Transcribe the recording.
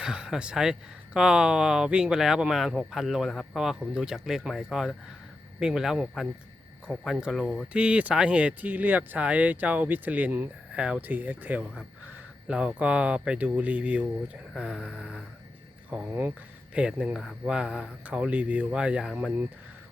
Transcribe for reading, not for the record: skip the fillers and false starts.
ใช้ก็วิ่งไปแล้วประมาณ 6,000 โลนะครับ เพราะว่าผมดูจากเลขไมล์ก็ วิ่งไปแล้ว 6,000 6,000กว่าโล ที่สาเหตุที่เลือกใช้เจ้ามิชลิน LT X-Trail ครับ เราก็ไปดูรีวิว ของเพจหนึ่งครับว่าเขารีวิวว่ายางมัน